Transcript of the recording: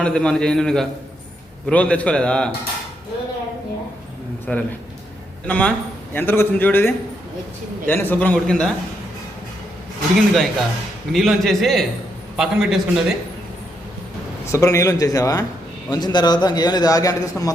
మన జైనుగా రోలు తెచ్చుకోలేదా? సరేలే. చిన్నమ్మా, ఎంతవరకు వచ్చింది చూడు ఇది. వచ్చింది. ఇవన్నీ శుభ్రంగా ఉడికిందా? ఉడికిందిగా. ఇంకా నీళ్ళు ఉంచేసి పక్కన పెట్టేసుకున్నది. శుభ్రం నీళ్ళు ఉంచేసావా? ఉంచిన తర్వాత ఇంకేం లేదు, ఆ గంట తీసుకుని.